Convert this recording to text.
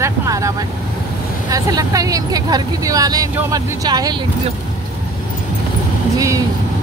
मारा हुआ है, ऐसे लगता है कि इनके घर की दीवारें जो मर्जी चाहे लिख दो जी।